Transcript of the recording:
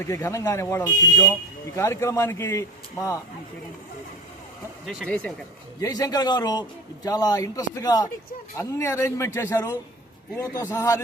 ఘనంగా నివాళులర్పించాం. ఈ కార్యక్రమానికి మా జయశంకర్ గారు చాలా ఇంట్రెస్ట్గా అన్ని అరేంజ్మెంట్ చేశారు. పూలతో సహా.